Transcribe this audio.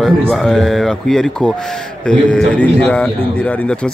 Bakwiye, ariko rindira, rindira, rindira.